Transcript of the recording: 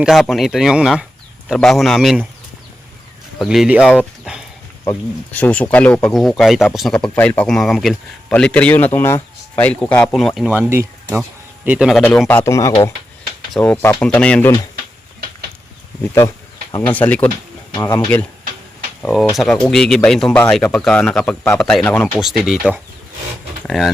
Kahapon, ito yung na trabaho namin. Paglili out, pagsusukalo, paghuhukay, tapos nakapag-file pa ako, mga kamukil. Paliteryo na itong na file ko kahapon in 1D, no? Dito nakadalawang patong na ako. So papunta na yan dun. Dito hanggang sa likod, mga kamukil. So saka ko gigibain tong bahay kapag ka nakapagpapatay na ako ng poste dito. Ayan.